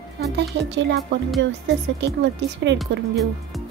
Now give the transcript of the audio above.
आता हे जेल आपण व्यवस्थित असं केकवरती स्प्रेड करून घेऊ.